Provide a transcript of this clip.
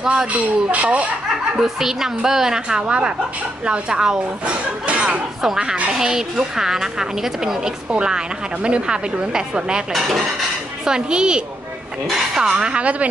ก็ดูโต๊ะดู seat number นะคะว่าแบบเราจะเอา ส่งอาหารไปให้ลูกค้านะคะ อันนี้ก็จะเป็น Expo Line นะคะ เดี๋ยวแม่นุ้ยพาไปดูตั้งแต่ส่วนแรกเลย ส่วนที่ 2นะคะก็จะเป็น